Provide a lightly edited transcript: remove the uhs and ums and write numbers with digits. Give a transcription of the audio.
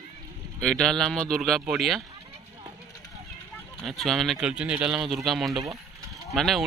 ଏଇଟା ହେଲା ଆମ ଦୁର୍ଗା ପଡ଼ିଆ, ଛୁଆମାନେ ଖେଳୁଛନ୍ତି। ଏଇଟା ହେଲା ଆମ ଦୁର୍ଗା ମଣ୍ଡପ। ମାନେ।